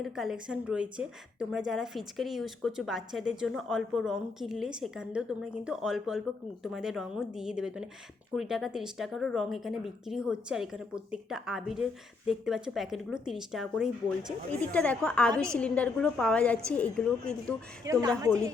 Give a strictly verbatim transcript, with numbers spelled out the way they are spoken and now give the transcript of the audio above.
Collection রয়েছে। তোমরা যারা ফিচকারি ইউজ করছো বাচ্চাদের জন্য অল্প রং কিনলে সেখান দিয়েও তোমরা কিন্তু অল্প অল্প তোমাদের রঙও দিয়ে দেবে। মানে কুড়ি টাকা তিরিশ টাকারও রং এখানে বিক্রি হচ্ছে। আর এখানে প্রত্যেকটা আবিরের দেখতে পাচ্ছ প্যাকেটগুলো তিরিশ টাকা করেই বলছে। এই দিকটা দেখো আবির সিলিন্ডারগুলো পাওয়া যাচ্ছে, এগুলো কিন্তু তোমরা হোলি।